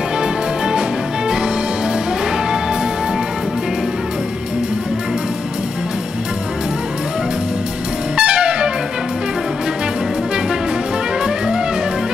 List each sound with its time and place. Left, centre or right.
8.2 s trumpet: centre
11.2 s music: centre